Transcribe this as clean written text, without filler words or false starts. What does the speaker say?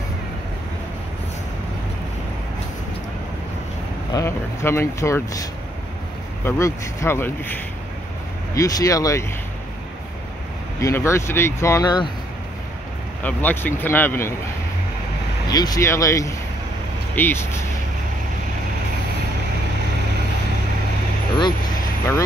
We're coming towards Baruch College, UCLA, University corner of Lexington Avenue, UCLA East. Baruch.